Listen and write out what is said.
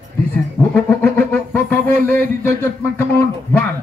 This is, oh, oh, oh, oh, oh, por favor, ladies and gentlemen, come on. One.